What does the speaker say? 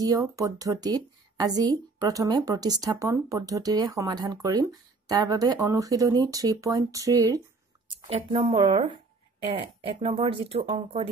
পদ্ধতিত আজি প্ৰথমে প্ৰতিস্থাপন পদ্ধতিৰে সমাধান কৰিম। তাৰ বাবে অনুশীলনী 3.3ৰ 1 নম্বৰ যিটো অংক।